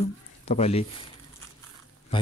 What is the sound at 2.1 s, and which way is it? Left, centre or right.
Speech, centre.